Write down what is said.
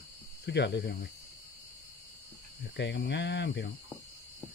สุดยอดเลยพี่น้องเลย เนื้อไก่งามๆ พี่น้อง